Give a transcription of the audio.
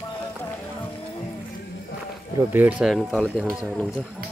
र भिड छ हेर्नु, तल देख्न सक्नुहुन्छ।